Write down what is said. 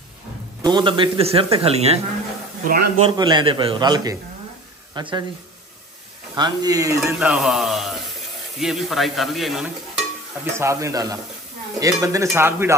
तू तो बेटी के सिर ते खली है, पुराना गोर को लेंदे पे हो रल के। अच्छा जी, हाँ जी, जिंदाबाद। ये भी फ्राई कर लिया इन्होंने, अभी साग नहीं डाला। एक बंदे ने साग भी डाला।